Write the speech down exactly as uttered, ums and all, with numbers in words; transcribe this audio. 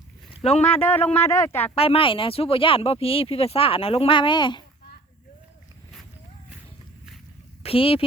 ลงมาเด้อลงมาเด้อจากใต้ไม้นะชุบย่านบ่พีพี่ภาษานะลงมาแม่ พี